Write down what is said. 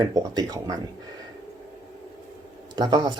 เป็นปกติของมัน แล้วก็